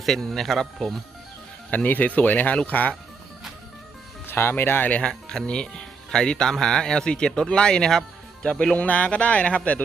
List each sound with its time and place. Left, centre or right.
0.0 s speech: centre
1.7 s speech: left
4.3 s speech: left
4.9 s speech: centre